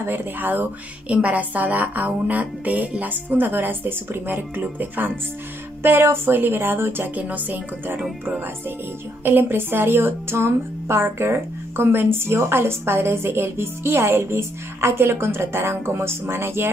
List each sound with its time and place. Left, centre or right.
0.0 s a woman's voice: right
1.0 s speech: right
5.8 s a woman's voice: right
7.2 s speech: right
9.2 s speech: right